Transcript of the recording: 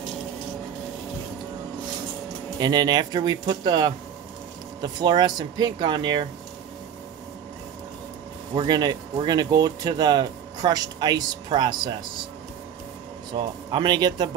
And then after we put the fluorescent pink on there, we're gonna go to the crushed ice process. So I'm gonna get the